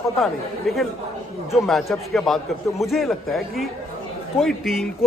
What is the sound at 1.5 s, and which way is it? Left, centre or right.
Speech, centre.